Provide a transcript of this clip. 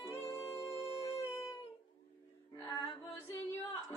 I was in your